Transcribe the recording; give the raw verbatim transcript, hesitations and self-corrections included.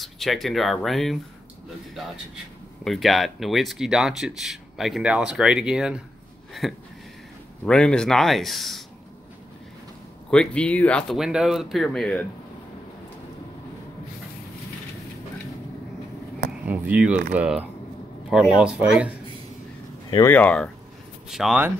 We checked into our room. Luka Doncic. We've got Nowitzki, Doncic, making Dallas great again. Room is nice. Quick view out the window of the pyramid. Little view of uh, part of Las Vegas. Here we are. Sean.